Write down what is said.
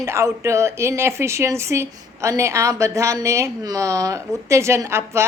Out inefficiency અને આ બધાને ઉત્તેજન આપવા.